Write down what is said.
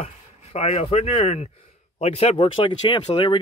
Slide it up in there, and like I said, works like a champ. So there we go.